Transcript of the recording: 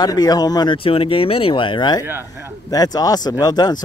To be a home run or two in a game anyway, right? Yeah. That's awesome. Well done.